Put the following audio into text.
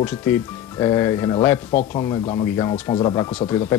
Uručiti jedan lep poklon glavnog i generalnog sponzora Brakusa od 3 do 5.